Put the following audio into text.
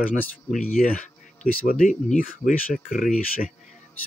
В улье. То есть воды у них выше крыши.